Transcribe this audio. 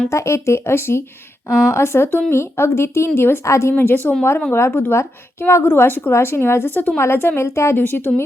येते असं तुम्ही अगदी 3 दिवस आधी म्हणजे सोमवार, मंगळवार, बुधवार किंवा गुरुवार, शुक्रवार, शनिवार जसं तुम्हाला जमेल त्या दिवशी तुम्ही.